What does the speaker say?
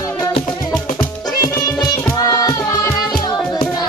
শিরনি খাওয়ার লোভ।